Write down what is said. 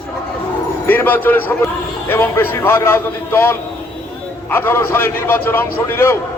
নির্বাচনে সকল এবং বেশিরভাগ রাজনৈতিক দল 18 সালের নির্বাচন অংশ নিলেও।